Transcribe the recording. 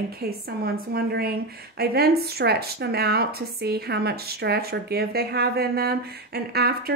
In case someone's wondering, I then stretch them out to see how much stretch or give they have in them. And after